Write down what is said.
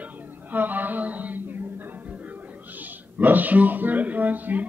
Lasuk.